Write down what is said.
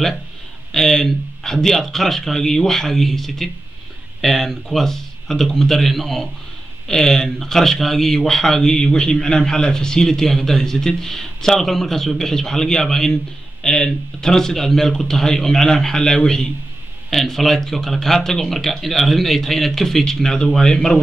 Haddii aad qarashkaagii iyo waxaagii haysatid, kuwaas hadda kuma dareen oo qarashkaagii iyo waxaagii iyo wixii macnaha maxaa lahay facilitygaaga haddaad haysatid. Tusaale kale, markaas soo bixays waxaa laga yaabaa in transit aad meel ku tahay oo macnaha maxaa lahay wixii flightkii oo kale kaa tago. Marka arrin ay tahay inaad ka feejignaado waaye mar.